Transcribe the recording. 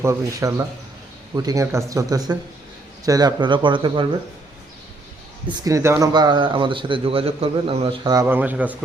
পারবো ইনশাআল্লাহ। পুটিংয়ের কাজ চলতেছে, চাইলে আপনারাও করাতে পারবেন। স্ক্রিনে দেওয়া নাম্বার আমাদের সাথে যোগাযোগ করবেন, আমরা সারা বাংলাদেশে কাজ করি।